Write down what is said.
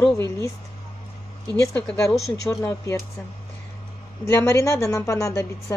Лавровый лист и несколько горошин черного перца. Для маринада нам понадобится